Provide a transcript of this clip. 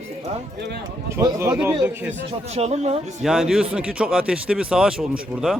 Çok zorlu oldu kesin. Çatışalım lan. Yani diyorsun ki çok ateşli bir savaş olmuş burada.